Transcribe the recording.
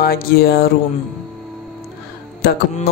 Магия рун. Так много.